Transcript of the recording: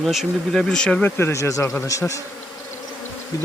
Buna şimdi birebir şerbet vereceğiz arkadaşlar. Bir